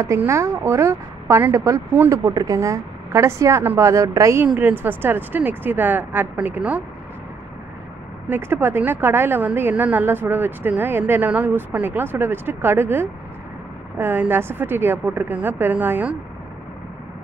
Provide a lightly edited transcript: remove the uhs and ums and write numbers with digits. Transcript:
பார்த்திங்கன்னா ஒரு 12 பல் பூண்டு போட்டிருக்கேங்க. கடைசியாக நம்ம அதை try ingredients first அரைச்சிட்டு நெக்ஸ்ட் இதை ஆட் பண்ணிக்கணும். நெக்ஸ்ட்டு பார்த்திங்கன்னா கடாயில் வந்து எண்ணெய் நல்லா சுட வச்சுட்டுங்க, எந்த எண்ணெய் வேணாலும் யூஸ் பண்ணிக்கலாம். சுட வச்சுட்டு கடுகு, இந்த அசஃபட்டீரியா போட்டிருக்கேங்க, பெருங்காயம்.